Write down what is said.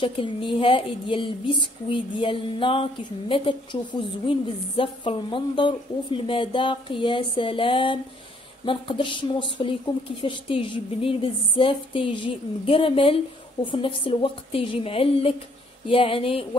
الشكل النهائي ديال البسكوي ديالنا كيف ما تتشوفوا زوين بزاف في المنظر وفي المذاق، يا سلام. ما نقدرش نوصف لكم كيفاش تيجي بنين بزاف، تيجي مقرمل وفي نفس الوقت تيجي معلك، يعني.